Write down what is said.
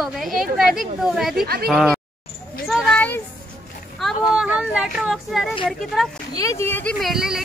हो गए, एक वैदिक दो वैदिक। हाँ। सो गाइस अब हम मेट्रो बॉक्स जा रहे हैं घर की तरफ। ये जी मेरे लिए।